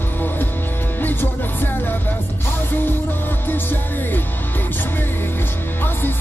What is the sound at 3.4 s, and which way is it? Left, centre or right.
Music, left.